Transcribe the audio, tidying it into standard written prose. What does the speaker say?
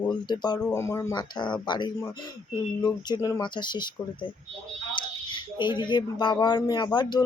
বলতে পারো আমার মাথা, বাড়ির লোকজনের মাথা শেষ করে দেয়। এইদিকে বাবা আর মেয়ে আবার দোল।